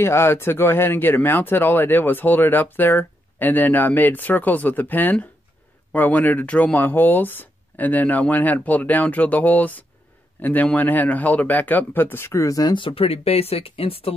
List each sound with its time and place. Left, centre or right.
0.0 s speech: left
12.4 s speech: left